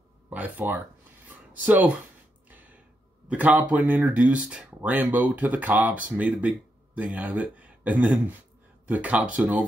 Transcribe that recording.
By far. So the cop went and introduced Rambo to the cops, made a big thing out of it, and then the cops went over.